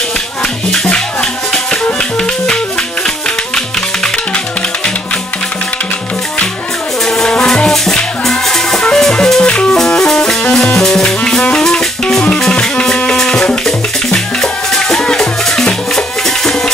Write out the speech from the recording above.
(no speech)